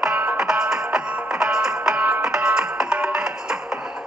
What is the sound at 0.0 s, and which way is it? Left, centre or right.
Music, right.